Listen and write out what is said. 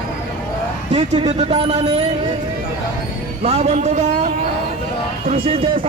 తీర్చిదిద్దుతానని నా వంతుగా కృషి చేస్తాను.